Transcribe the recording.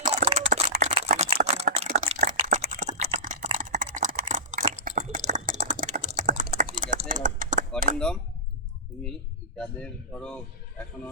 ঠিক আছে অরিন্দম, তুমি যাদের ধরো এখনো।